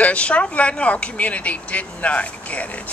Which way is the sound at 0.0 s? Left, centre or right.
Left.